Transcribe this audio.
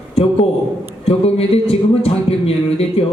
적곡면인데 지금은 장평면으로 됐죠.